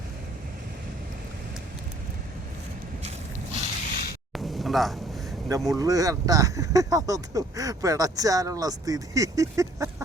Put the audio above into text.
കണ്ടാ എന്റെ മുള്ള് കണ്ട, അതൊന്ന് പിടച്ചാലുള്ള സ്ഥിതി.